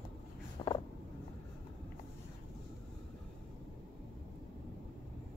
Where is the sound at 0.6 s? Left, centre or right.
Left.